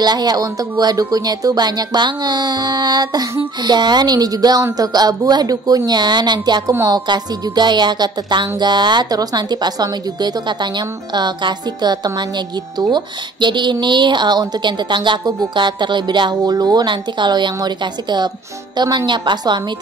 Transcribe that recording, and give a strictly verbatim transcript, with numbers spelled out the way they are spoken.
Ya untuk buah dukunya itu banyak banget. Dan ini juga untuk uh, buah dukunya nanti aku mau kasih juga ya ke tetangga. Terus nanti pak suami juga itu katanya uh, kasih ke temannya gitu. Jadi ini uh, untuk yang tetangga aku buka terlebih dahulu. Nanti kalau yang mau dikasih ke temannya pak suami.